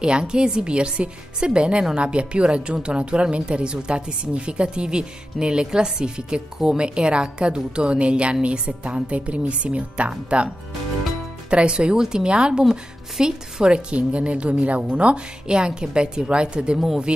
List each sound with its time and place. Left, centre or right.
0.0 s speech: right
11.5 s speech: right
16.7 s speech: centre